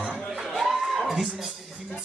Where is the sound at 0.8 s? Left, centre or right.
Centre.